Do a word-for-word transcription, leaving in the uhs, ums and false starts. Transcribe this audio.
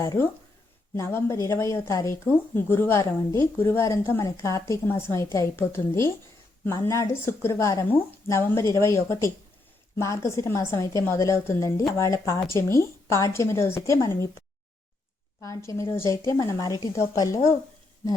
November ఇరవయో తారీఖు గురువారం అండి. గురువారంతో మన కార్తీక మాసం అయితే అయిపోతుంది. మన్నాడు శుక్రవారము నవంబర్ ఇరవై ఒకటి మార్గశిర మాసం అయితే మొదలవుతుందండి. వాళ్ళ పాడ్యమి పాడ్యమి రోజు అయితే మనం పాడ్యమి రోజు అయితే మనం అరటి దోపల్లో.